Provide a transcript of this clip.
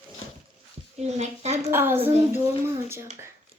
Gülmekten Ağzım dolmayacak.